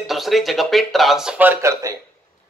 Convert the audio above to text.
दूसरी जगह पे ट्रांसफर करते हैं।